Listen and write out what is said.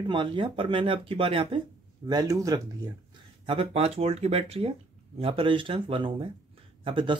मान लिया, पर मैंने अब की बार यहाँ पे वैल्यूज रख दी है। यहाँ पे 5 वोल्ट की बैटरी है, यहाँ पे रेजिस्टेंस 1 ओम है, यहाँ पे 10।